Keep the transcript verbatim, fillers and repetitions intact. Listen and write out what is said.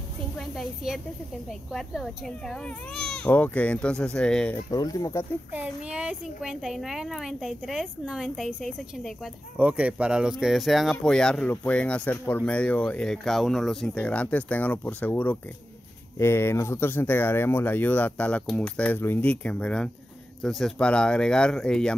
cincuenta y siete, setenta y cuatro, ochenta, once. Ok, entonces, eh, por último, Katy. El mío es cincuenta y nueve, noventa y tres, noventa y seis, ochenta y cuatro. Ok, para los que desean apoyar, lo pueden hacer por medio de eh, cada uno de los integrantes. Ténganlo por seguro que eh, nosotros entregaremos la ayuda tal a como ustedes lo indiquen, ¿verdad? Entonces, para agregar eh,